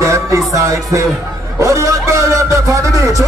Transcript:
Them decide for. What do you girl them on the beach?